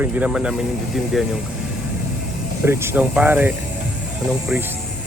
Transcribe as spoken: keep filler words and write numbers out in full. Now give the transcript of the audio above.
Hindi naman namin intindihan yung preach ng pare, anong priest.